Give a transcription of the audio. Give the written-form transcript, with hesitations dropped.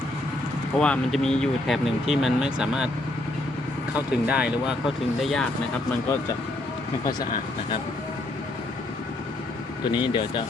เพราะว่ามันจะมีอยู่แถบหนึ่งที่มันไม่สามารถ เข้าถึงได้หรือว่าเข้าถึงได้ยากนะครับ มันก็จะไม่ค่อยสะอาดนะครับ ตัวนี้เดี๋ยวจะ